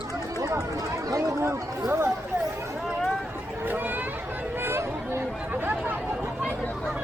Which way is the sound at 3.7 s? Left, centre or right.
Right.